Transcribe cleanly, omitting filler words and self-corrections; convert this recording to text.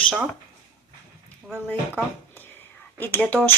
Велика. І для того,